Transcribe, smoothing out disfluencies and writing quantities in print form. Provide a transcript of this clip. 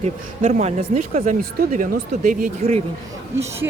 Нормальна знижка замість 199 гривень. І ще